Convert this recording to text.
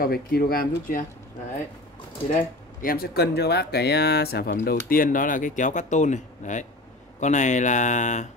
Về kg giúp cho em. Đấy. Thì đây em sẽ cân cho bác cái sản phẩm đầu tiên, đó là cái kéo cắt tôn này. Đấy. Con này là.